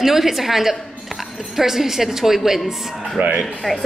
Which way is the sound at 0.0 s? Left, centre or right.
Centre.